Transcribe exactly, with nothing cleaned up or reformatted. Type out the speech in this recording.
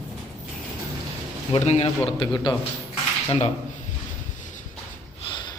ഇവിടുന്ന് ഇങ്ങനെ പുറത്തേക്ക് കേട്ടോ, കണ്ടോ?